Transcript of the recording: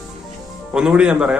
ഒന്നുകൂടി ഞാൻ പറയാം.